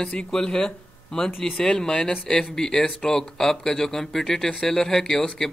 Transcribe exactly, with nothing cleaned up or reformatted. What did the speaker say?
Equal है monthly sale minus F B A stock। आपका जो कम्पिटिटिव सेलर है कि उसके।